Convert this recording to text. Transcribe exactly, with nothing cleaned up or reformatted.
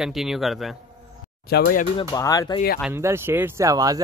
Continue करते हैं। अच्छा भाई अभी मैं बाहर था, ये अंदर शेड से आवाज़।